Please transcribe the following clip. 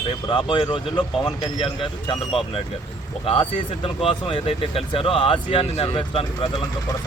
రేపు రాబోయే రోజుల్లో పవన్ కళ్యాణ్ గారు, చంద్రబాబు నాయుడు గారు ఒక ఆశయ సిద్ధం కోసం ఏదైతే కలిశారో ఆశయాన్ని నెరవేర్చడానికి ప్రజలంతా కూడా.